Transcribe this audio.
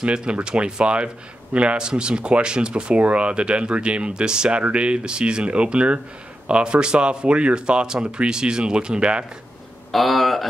Smith, number 25. We're going to ask him some questions before the Denver game this Saturday, the season opener. First off, what are your thoughts on the preseason looking back? I